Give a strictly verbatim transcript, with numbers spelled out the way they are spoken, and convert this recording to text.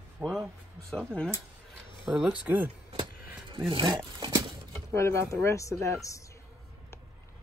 Well, there's something in there, but it looks good. Look at that. What about the rest of that?